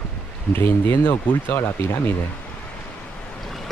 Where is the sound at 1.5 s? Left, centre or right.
Left.